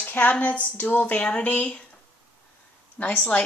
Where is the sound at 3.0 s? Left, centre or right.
Left.